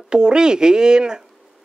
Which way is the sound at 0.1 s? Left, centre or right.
Right.